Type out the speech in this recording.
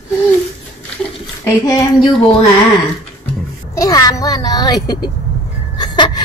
Tùy theo em vui buồn à. Thấy ham quá anh ơi.